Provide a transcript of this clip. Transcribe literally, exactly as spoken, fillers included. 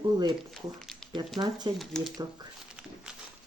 Улипку. п'ятнадцять діток.